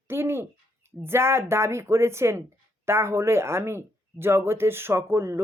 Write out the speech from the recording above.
তিনি যা দাবি করেছেন তা হলে আমি জগতের সকল।